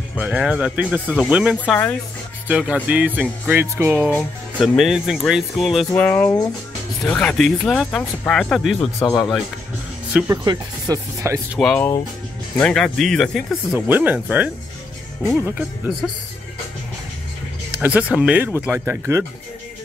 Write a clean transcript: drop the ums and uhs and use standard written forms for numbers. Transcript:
But yeah, I think this is a women's size. Still got these in grade school. The men's in grade school as well. Still got these left? I'm surprised. I thought these would sell out like super quick. This is a size 12. And then got these. I think this is a women's, right? Ooh, look at this. Is this a mid with like that good?